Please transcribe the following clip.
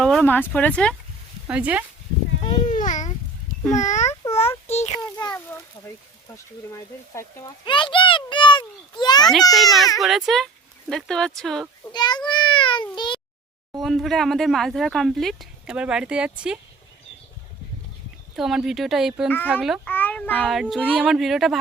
বড় বড় মাছ পড়েছে, ওই যে। অনেকটাই মাছ পড়েছে, দেখতে পাচ্ছ। বন্ধুরা, আমাদের মাছ ধরা কমপ্লিট, এবার বাড়িতে যাচ্ছি। তো আমার ভিডিওটা এই পর্যন্ত থাকলো। আর যদি আমার ভিডিওটা